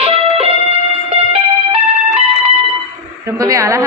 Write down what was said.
ரொம்பவே அழகாக.